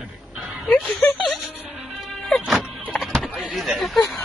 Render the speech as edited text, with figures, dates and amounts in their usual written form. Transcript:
Why you do that?